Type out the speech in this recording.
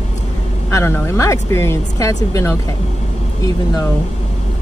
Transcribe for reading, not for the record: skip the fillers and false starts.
I don't know. In my experience, cats have been okay, even though